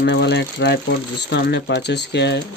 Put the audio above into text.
करने वाले हैं ट्राइपॉड जिसको हमने परचेस किया है।